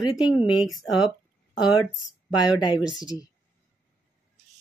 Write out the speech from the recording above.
Everything makes up Earth's biodiversity.